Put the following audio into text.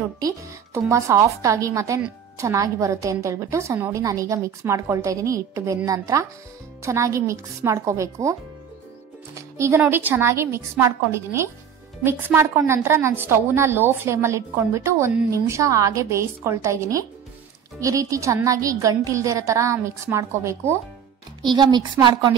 ರೊಟ್ಟಿ ತುಂಬಾ ಸಾಫ್ಟ್ ಆಗಿ ಮತ್ತೆ ಚೆನ್ನಾಗಿ ಬರುತ್ತೆ ಅಂತ ಹೇಳ್ಬಿಟ್ಟು. ಸೊ ನೋಡಿ, ನಾನೀಗ ಮಿಕ್ಸ್ ಮಾಡ್ಕೊಳ್ತಾ ಇದ್ದೀನಿ. ಹಿಟ್ಟು ಬೆಂದ ನಂತರ ಚೆನ್ನಾಗಿ ಮಿಕ್ಸ್ ಮಾಡ್ಕೋಬೇಕು. ಈಗ ನೋಡಿ, ಚೆನ್ನಾಗಿ ಮಿಕ್ಸ್ ಮಾಡ್ಕೊಂಡಿದ್ದೀನಿ. ಮಿಕ್ಸ್ ಮಾಡ್ಕೊಂಡ ನಂತರ ನಾನು ಸ್ಟವ್ನ ಲೋ ಫ್ಲೇಮಲ್ಲಿ ಇಟ್ಕೊಂಡ್ಬಿಟ್ಟು ಒಂದು ನಿಮಿಷ ಹಾಗೆ ಬೇಯಿಸ್ಕೊಳ್ತಾ ಇದ್ದೀನಿ. ಈ ರೀತಿ ಚೆನ್ನಾಗಿ ಗಂಟಿಲ್ದೇ ಇರೋ ತರ ಮಿಕ್ಸ್ ಮಾಡ್ಕೋಬೇಕು. ಈಗ ಮಿಕ್ಸ್ ಮಾಡ್ಕೊಂಡು.